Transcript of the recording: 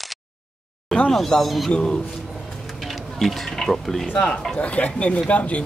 To eat properly.